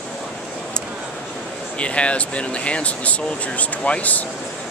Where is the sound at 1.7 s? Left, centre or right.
Left.